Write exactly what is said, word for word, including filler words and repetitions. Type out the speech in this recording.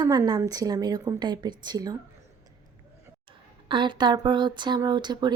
আর নামছিলাম, এরকম টাইপের ছিল। আর তারপর হচ্ছে আমরা উঠে পড়ি।